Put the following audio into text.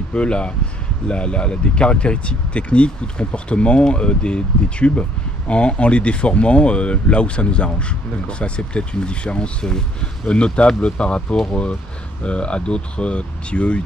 Peu des caractéristiques techniques ou de comportement des tubes en les déformant là où ça nous arrange. Donc ça, c'est peut-être une différence notable par rapport à d'autres qui, eux,